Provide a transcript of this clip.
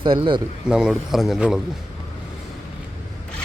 Seller നമ്മളോട് പറഞ്ഞിട്ടുള്ളത്.